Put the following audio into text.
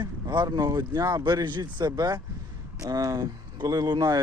Гарного дня, бережіть себе. Коли лунає.